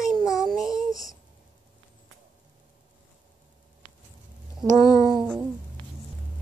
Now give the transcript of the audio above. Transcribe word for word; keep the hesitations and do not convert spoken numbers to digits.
My mom is. Mm.